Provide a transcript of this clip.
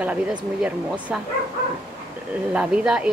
La vida es muy hermosa. La vida